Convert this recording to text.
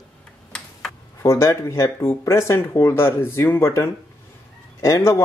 For that we have to press and hold the resume button and the